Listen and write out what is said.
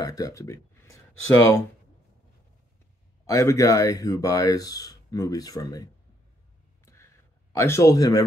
Cracked up to be. So, I have a guy who buys movies from me. I sold him